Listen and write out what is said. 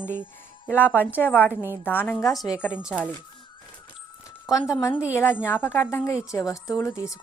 ఇలా పంచే వాటిని దానంగా స్వీకరించాలి. కొంతమంది ఇలా జ్ఞాపకార్థంగా ఇచ్చే వస్తువులు.